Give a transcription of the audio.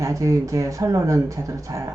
아직 이제 선로는 제대로 잘.